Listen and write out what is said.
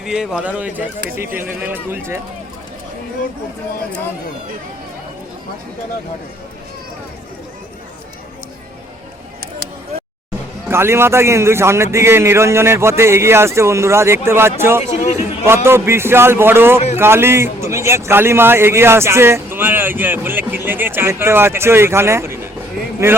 দিয়ে বাঁধা রয়েছে, সেটি টেনে টেনে তুলছে। সুন্দর প্রতিমা নিরঞ্জন ফাঁসিতলা ঘাটে। কালী মাতা কিন্তু সামনের দিকে নিরঞ্জনের পথে এগিয়ে আসছে বন্ধুরা, দেখতে পাচ্ছ কত বিশাল বড় কালী মা এগিয়ে আসছে, দেখতে পাচ্ছ এখানে।